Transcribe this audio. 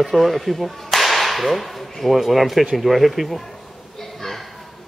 Throw at people? Throw? When I'm pitching, do I hit people? No.